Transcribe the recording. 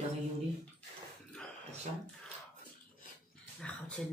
Jullie. Ach,